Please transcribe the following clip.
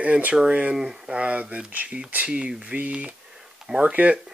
Enter in the GTV market.